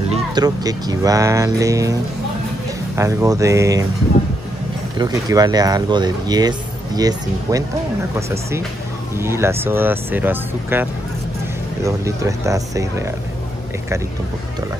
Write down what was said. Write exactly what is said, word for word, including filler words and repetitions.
Litro que equivale algo de, creo que equivale a algo de diez, diez cincuenta, una cosa así. Y la soda cero azúcar de dos litros está a seis reales. Es carito un poquito la